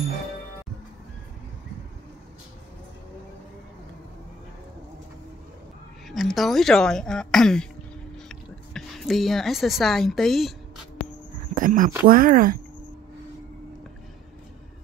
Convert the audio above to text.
Ăn tối rồi, đi exercise một tí, tại mập quá rồi.